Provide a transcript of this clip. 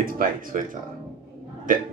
Buy sweater.